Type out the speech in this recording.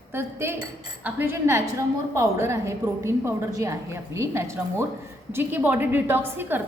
तर ते आपले जे नॅचरामोर पावडर आहे, प्रोटीन पावडर जी आहे आपली नॅचरामोर, जी की बॉडी डिटॉक्सही करते.